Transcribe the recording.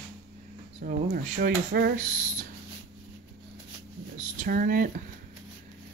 So we're going to show you first. Just turn it.